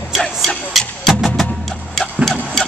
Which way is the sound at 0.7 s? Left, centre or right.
Centre.